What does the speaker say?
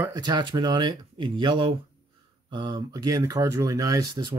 Attachment on it in yellow. Again, the card's really nice. This one.